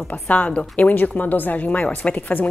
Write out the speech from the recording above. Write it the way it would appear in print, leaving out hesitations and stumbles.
Passado, eu indico uma dosagem maior. Você vai ter que fazer um